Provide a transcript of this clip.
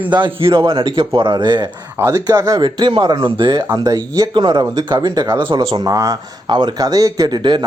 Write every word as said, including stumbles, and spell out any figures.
தான் ஹீரோவாக நடிக்க போகிறாரு. அதுக்காக வெற்றிமாறன் வந்து அந்த இயக்குனரை வந்து கவின்ட்ட கதை சொல்ல சொன்னால், அவர் கதையை கேட்டுட்டு.